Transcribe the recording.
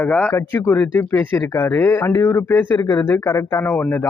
கட்சி குறித்து பேசியிருக்காரு. அண்ட் இவரு பேசியிருக்கிறது கரெக்டான ஒண்ணுதான்.